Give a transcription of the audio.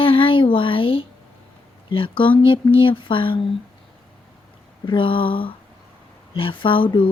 ให้ไว้ แล้วก็เงียบๆฟัง รอ และเฝ้าดู